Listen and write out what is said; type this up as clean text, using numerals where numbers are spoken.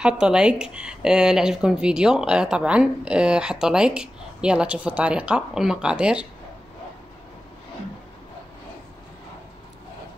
حطوا like اللي عجبكم الفيديو، طبعا حطوا like. يلا تشوفوا الطريقة والمقادير.